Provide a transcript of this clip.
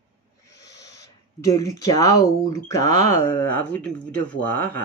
De Lucas ou Lucas, à vous de voir.